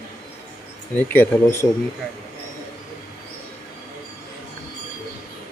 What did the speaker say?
อันนี้เกตทะลุซุ้ม